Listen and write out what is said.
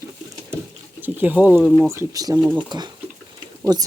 Тільки голови мокрі після молока. Оце.